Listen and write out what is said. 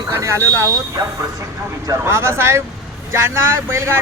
ठिकाणी आलेलो आहोत. बाबासाहेब ज्यांना बैलगाडी.